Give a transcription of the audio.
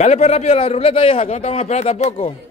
Dale pues rápido la ruleta, hija, que no te vamos a esperar tampoco.